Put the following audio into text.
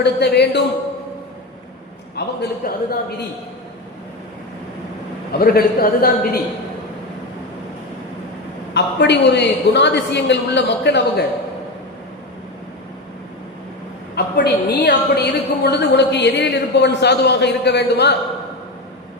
வேண்டும். அவங்களுக்கு அதுதான் விதி, அவர்களுக்கு அதுதான் விதி. அப்படி ஒரு குணாதிசயங்கள் உள்ள மக்கள் அவங்க. அப்படி நீ அப்படி இருக்கும் பொழுது உனக்கு எதிரில் இருப்பவன் சாதுவாக இருக்க வேண்டுமா?